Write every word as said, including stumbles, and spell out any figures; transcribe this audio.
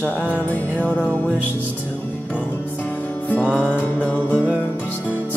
Shyly held our wishes till we both find our lures.